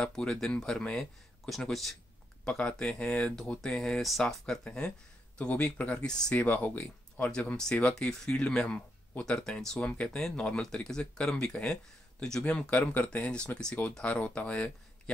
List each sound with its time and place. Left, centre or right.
0.0 s speech: centre
2.4 s speech: centre
6.4 s speech: left
6.8 s speech: centre